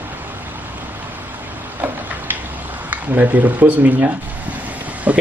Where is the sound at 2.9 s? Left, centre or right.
Right.